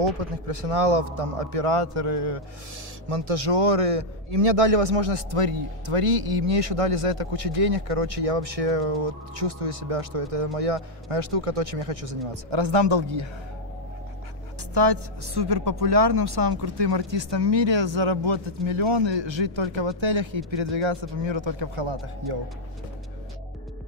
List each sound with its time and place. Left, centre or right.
0.0 s a man's voice: right
14.7 s speech: right